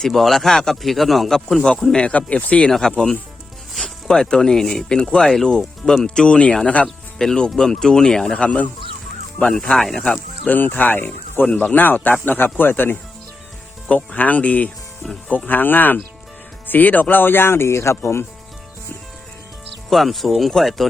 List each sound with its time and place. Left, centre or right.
0.1 s speech: centre
1.9 s speech: left
3.8 s speech: centre; by 6.9 s left
7.2 s speech: centre
8.4 s speech: left
9.7 s speech: centre
10.0 s speech: centre
10.5 s speech: left
14.2 s speech: left
15.4 s speech: left
19.9 s speech: centre